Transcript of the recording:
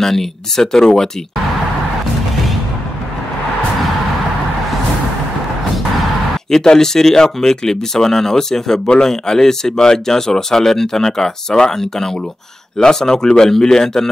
4 17h waati. Italie Serie A tun bɛ tile 30nan na, o senfɛ Bologne ale ye sebaya jan sɔrɔ Salernitana kan 3-0. Lasana Kulibali milieu.